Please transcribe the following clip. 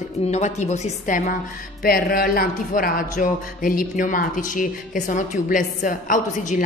Innovativo sistema per l'antiforaggio degli pneumatici che sono tubeless autosigillanti.